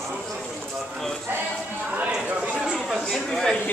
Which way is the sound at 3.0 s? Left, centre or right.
Centre.